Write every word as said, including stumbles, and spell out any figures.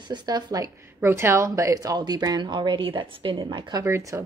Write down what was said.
Stuff like Rotel, but it's all dbrand already that's been in my cupboard, so.